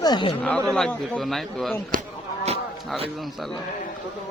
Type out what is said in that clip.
আরো লাগবে তো, নাই তো আর। আরেকজন চালাও।